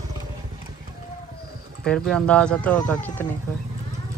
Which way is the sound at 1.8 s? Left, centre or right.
Centre.